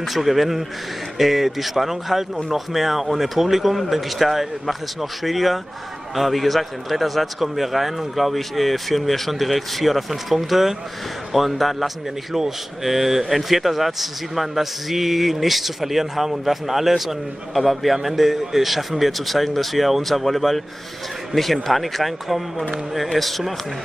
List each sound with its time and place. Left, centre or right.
0.0 s speech: centre
17.9 s speech: centre
21.6 s speech: centre